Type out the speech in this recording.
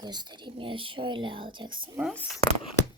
Göstereyim ya, şöyle alacaksınız.